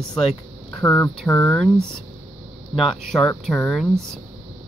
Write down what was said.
It's like curved turns, not sharp turns.